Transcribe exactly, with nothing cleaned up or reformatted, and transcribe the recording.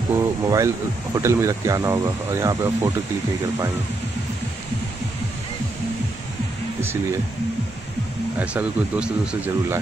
आपको mobile hotel में रख के आना होगा और यहाँ पे आप फ़ोटो क्लिक नहीं कर पाएंगे, इसीलिए ऐसा भी कोई दोस्त है तो उसे ज़रूर लाएँ।